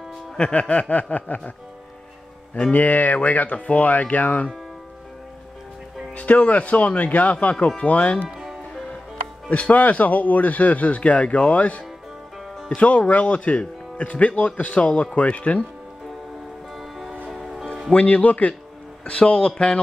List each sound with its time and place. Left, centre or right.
0.4 s speech: left
2.7 s speech: left
6.1 s speech: left
8.3 s music: centre
9.5 s speech: left
17.3 s music: centre
17.9 s speech: left
19.0 s speech: left